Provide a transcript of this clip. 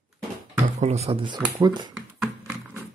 Acolo s-a desfăcut.